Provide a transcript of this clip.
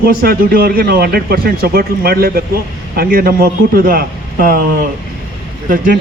ಗೋಸ್ಕರ ದುಡಿಯೋರಿಗೆ ನಾವು 100% ಸಪೋರ್ಟ್ ಮಾಡಲೇಬೇಕು. ಹಾಗೆ ನಮ್ಮ ಒಕ್ಕೂಟದ ಪ್ರೆಸಿಡೆಂಟ್.